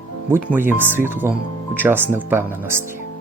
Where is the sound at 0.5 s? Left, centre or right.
Centre.